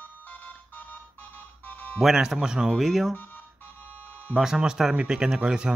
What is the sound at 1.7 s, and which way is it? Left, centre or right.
Music, left.